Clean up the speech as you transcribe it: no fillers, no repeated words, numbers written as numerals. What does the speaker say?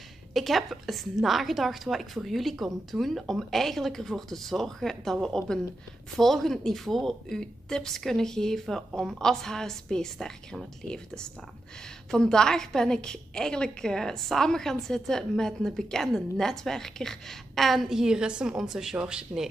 Ik heb eens nagedacht wat ik voor jullie kon doen om eigenlijk ervoor te zorgen dat we op een volgend niveau u tips kunnen geven om als HSP sterker in het leven te staan. Vandaag ben ik eigenlijk samen gaan zitten met een bekende netwerker en hier is hem, onze George. Nee,